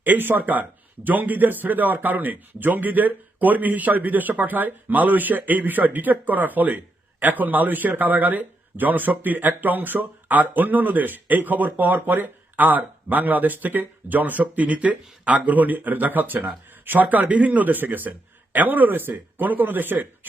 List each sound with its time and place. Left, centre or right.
0.0 s speech: right